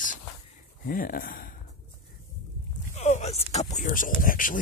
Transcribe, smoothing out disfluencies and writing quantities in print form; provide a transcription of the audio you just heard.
Yeah. Oh, it's a couple years old, actually.